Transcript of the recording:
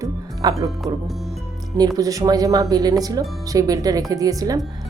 Upload করব। নীল পুজোর সময় যে মা বেল এনেছিল সেই বেলটা রেখে দিয়েছিলাম।